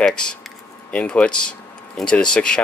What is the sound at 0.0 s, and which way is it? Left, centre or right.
Speech, centre.